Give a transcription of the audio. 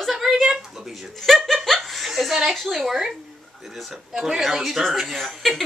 Was that word again? Levesia. Is that actually a word? It is. According to Howard Stern, yeah.